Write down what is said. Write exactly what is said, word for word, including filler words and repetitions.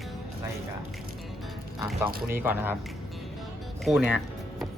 อะไรอีกอะ อ่ะสองคู่นี้ก่อนนะครับ คู่เนี้ย